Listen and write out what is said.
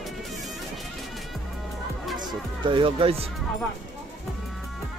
सो त्यही हो गाइज।